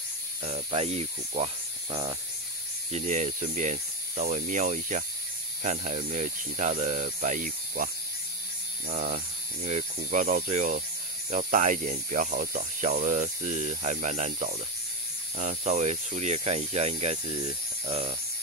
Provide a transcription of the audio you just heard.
白玉苦瓜啊，今天也顺便稍微瞄一下，看还有没有其他的白玉苦瓜。那因为苦瓜到最后要大一点比较好找，小的是还蛮难找的。那稍微粗略看一下，应该是。